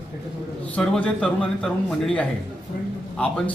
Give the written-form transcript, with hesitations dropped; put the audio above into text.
सर्व जे तरुण आणि तरुण मंडळी आहे, आपण.